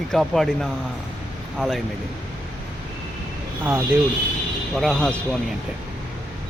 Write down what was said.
కాపాడిన ఆలయం ఇది. ఆ దేవుడు వరాహస్వామి అంటే.